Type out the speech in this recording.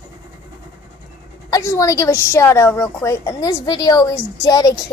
I just want to give a shout out real quick, and this video is dedicated.